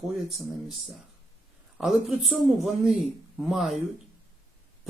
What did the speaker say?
Знаходяться на місцях. Але при цьому вони мають.